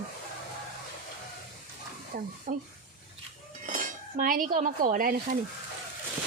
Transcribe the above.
จังเอ้ย ไม้นี้ก็เอามาก่อได้นะคะนี่